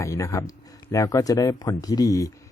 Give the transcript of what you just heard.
นะครับ แล้วก็จะได้ผลที่ดี